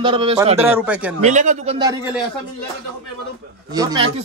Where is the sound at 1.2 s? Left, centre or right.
Centre.